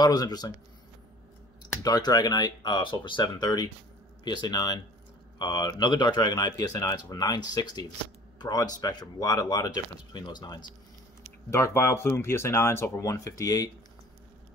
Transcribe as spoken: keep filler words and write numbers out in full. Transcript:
Thought it was interesting. Dark Dragonite uh, sold for seven thirty, P S A nine. Uh, another Dark Dragonite, P S A nine, sold for nine sixty. Broad spectrum, a lot, a lot of difference between those nines. Dark Vileplume, P S A nine, sold for one fifty-eight.